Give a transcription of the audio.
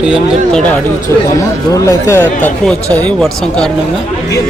ఏం చెప్తాడో అడిగి చూద్దాము. దూడలు అయితే తక్కువ వచ్చాయి వర్షం కారణంగా.